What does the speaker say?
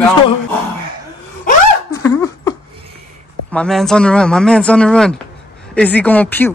My man's on the run. My man's on the run. Is he going to puke?